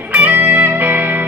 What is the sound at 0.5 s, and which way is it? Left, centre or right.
Music, right.